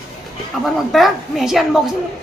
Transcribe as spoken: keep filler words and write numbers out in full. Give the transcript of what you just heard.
आपण फक्त मी ह्याची अनबॉक्सिंग.